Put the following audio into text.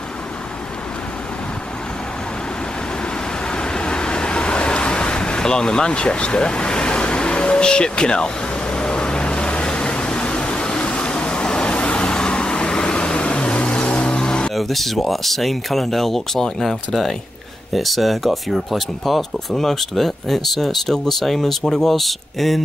Along the Manchester Ship Canal. So this is what that same Cannondale looks like now today. It's got a few replacement parts, but for the most of it, it's still the same as what it was in